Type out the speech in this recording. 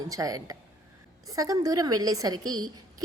సగం దూరం వెళ్ళేసరికి.